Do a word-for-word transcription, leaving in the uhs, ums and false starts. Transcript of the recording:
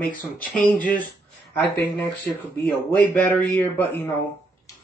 Make some changes. I think next year could be a way better year, but you know,